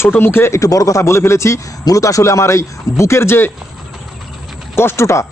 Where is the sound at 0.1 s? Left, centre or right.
Left.